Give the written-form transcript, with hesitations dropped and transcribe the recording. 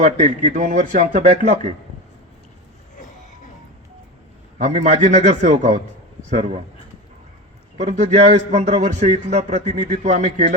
वाटेल की 2 वर्ष आमचा बॅकलॉग आहे. आम्ही माजी नगरसेवक आहोत सर्व, परंतु ज्यावेळेस 15 वर्ष इथलं प्रतिनिधित्व आम्ही केलं.